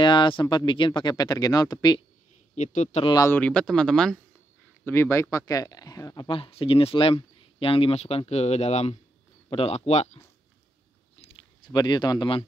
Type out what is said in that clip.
Saya sempat bikin pakai petrogenol, tapi itu terlalu ribet teman-teman. Lebih baik pakai sejenis lem yang dimasukkan ke dalam botol aqua. Seperti itu teman-teman.